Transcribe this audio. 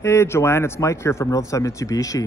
Hey Joanne, it's Mike here from Northside Mitsubishi.